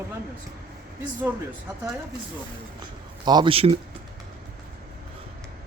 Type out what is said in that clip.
Zorlamıyoruz. Biz zorluyoruz. Hataya biz zorluyoruz. Abi şimdi.